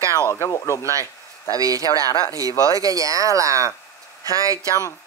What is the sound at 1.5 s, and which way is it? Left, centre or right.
Speech, right.